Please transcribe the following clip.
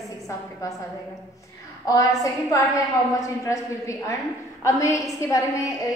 6 आपके पास आ जाएगा। और सेकंड पार्ट है how much interest will be earn. अब मैं इसके बारे में।